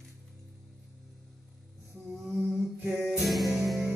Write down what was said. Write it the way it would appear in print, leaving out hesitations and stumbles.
風景。